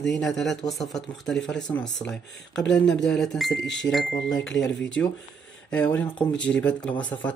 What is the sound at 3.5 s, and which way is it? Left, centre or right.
Speech, left.